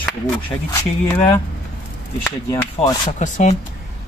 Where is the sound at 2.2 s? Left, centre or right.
Centre.